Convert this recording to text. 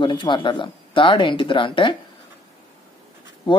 గురించి మాట్లాడదాం. థర్డ్ ఏంటిదిరా అంటే